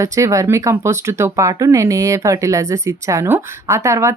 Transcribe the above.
వచ్చి వర్మి కంపోస్ట్తో పాటు నేను ఏ ఫర్టిలైజర్స్ ఇచ్చాను. ఆ తర్వాత.